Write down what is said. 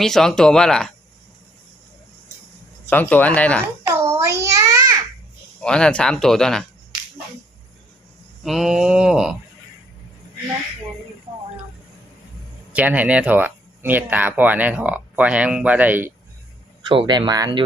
มีสองตัวบ่ล่ะ สองตัวอันใดล่ะ สองตัวเนี่ย อ๋อ นั่นสามตัวตัวน่ะ โอ้ มาเขียนให้พ่อเนาะ เขียนให้แน่เถาะ เมตตาพ่อแน่เถาะ พ่อแฮงบ่ได้โชคได้หมานอยู่